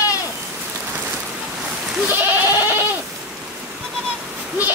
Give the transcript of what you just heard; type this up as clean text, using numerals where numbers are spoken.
(no speech)